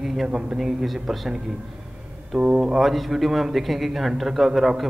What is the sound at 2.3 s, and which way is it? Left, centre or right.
Speech, centre.